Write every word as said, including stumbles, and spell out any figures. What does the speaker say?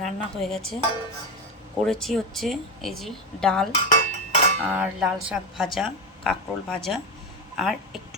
রান্না হয়ে গেছে। করেছি হচ্ছে এই যে ডাল আর লাল শাক ভাজা, কাঁকরোল ভাজা আর একটু।